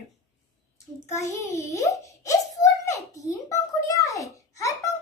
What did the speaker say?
कही, इस फूल में 3 पंखुड़ियां हैं, हर।